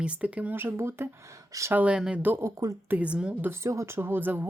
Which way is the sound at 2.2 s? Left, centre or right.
Right.